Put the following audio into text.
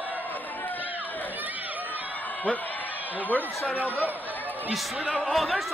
What? Well, where did Sydal go? He slid out. Oh, there's